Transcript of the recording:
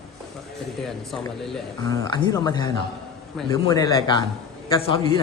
ก็เป็นเดือนซ้อมมาเรื่อยๆ อันนี้เรามาแทนเหรอ ไม่ หรือมวยในรายการการซ้อมอยู่ที่ไหน